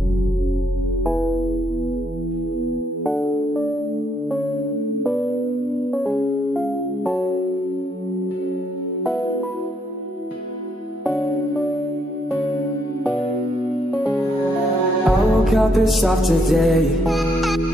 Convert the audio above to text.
I woke up pissed off today.